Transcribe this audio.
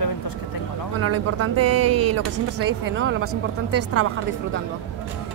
Eventos que tengo, ¿no? Bueno, lo importante y lo que siempre se dice, ¿no? Lo más importante es trabajar disfrutando.